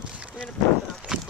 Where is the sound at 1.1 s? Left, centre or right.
Centre.